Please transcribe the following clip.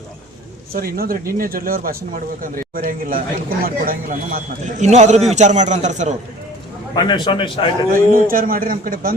Sir, ಇನ್ನೊಂದ್ರೆ ನಿನ್ನೆ ಜೊಲ್ಲೆ ಅವ್ರು ಭಾಷಣ ಮಾಡ್ಬೇಕಂದ್ರೆ ಬರೆಯಂಗಿಲ್ಲ, ಅನುಕೂಲ ಮಾಡಿ ಕೊಡಂಗಿಲ್ಲ ಅನ್ನೋ ಮಾತು ಮಾತಾಡಿ. ಇನ್ನೂ ಅದ್ರ ಭೀ ವಿಚಾರ ಮಾಡ್ರ ಅಂತಾರೆ ಸರ್ ಅವ್ರು. ಒಂದ್ ನಿಮಿಷ, ಒಂದ್ ನಿಮಿಷ, ಆಯ್ತು. ಇನ್ನೂ ವಿಚಾರ ಮಾಡ್ರಿ, ನಮ್ಮ ಕಡೆ ಬಂದ್.